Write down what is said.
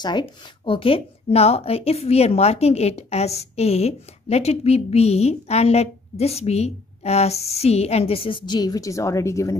Side. Okay, now if we are marking it as A, let it be B and let this be C, and this is G, which is already given.